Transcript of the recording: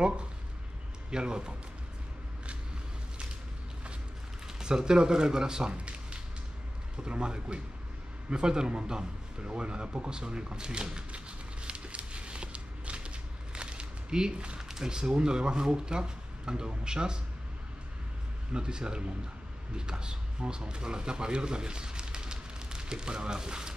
Rock y algo de pop. Certero ataca el corazón. Otro más de Queen. Me faltan un montón, pero bueno, de a poco se van a ir consiguiendo. Y el segundo que más me gusta, tanto como jazz, Noticias del Mundo. Discazo. Vamos a mostrar la tapa abierta, que es para verla.